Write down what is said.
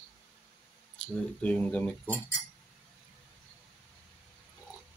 So ito yung gamit ko.